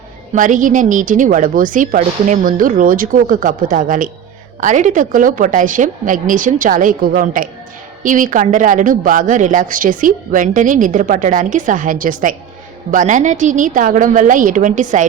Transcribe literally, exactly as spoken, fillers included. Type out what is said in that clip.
మరిగిన నీటిని వడబోసి పడుకునే ముందు రోజుకు ఒక కప్పు తాగాలి. అరటి తొక్కలో పొటాషియం, మెగ్నీషియం చాలా ఎక్కువగా ఉంటాయి. ఇవి కండరాలను బాగా రిలాక్స్ చేసి వెంటనే నిద్ర పట్టడానికి సహాయం చేస్తాయి. బనానా టీని తాగడం వల్ల ఎటువంటి సైడ్